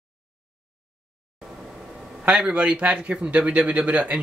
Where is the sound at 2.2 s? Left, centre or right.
Right.